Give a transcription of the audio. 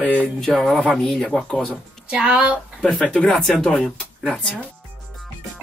Diciamo, alla famiglia, qualcosa. Ciao. Perfetto, grazie Antonio. Grazie. Ciao.